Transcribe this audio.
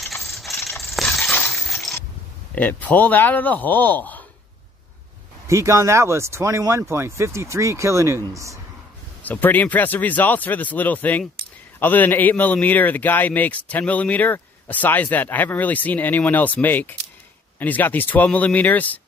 It pulled out of the hole. Peak on that was 21.53 kilonewtons. So pretty impressive results for this little thing. Other than 8 millimeter, the guy makes 10 millimeter, a size that I haven't really seen anyone else make. And he's got these 12 millimeters.